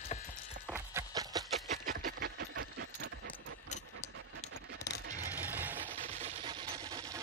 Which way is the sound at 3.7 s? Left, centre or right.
Left.